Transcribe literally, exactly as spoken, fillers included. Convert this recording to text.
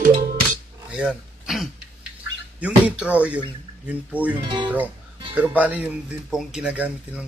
Ayan. Yung intro, yun, yun po yung intro. Pero bali yun din po ang ginagamit nilang.